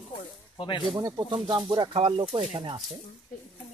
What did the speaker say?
জীবনে প্রথম জাম্বুরা খাওয়ার লোকও এখানে আসে।